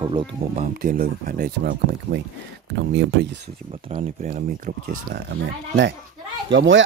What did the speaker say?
ភពលោកទាំងមូលបានប្រទានលើផែនដីសម្រាប់ក្មេងៗក្នុងនាមព្រះយេស៊ូវជាបុត្រានៃព្រះដ៏មានគ្រប់ចេស្តាអាមែនណែយកមួយ។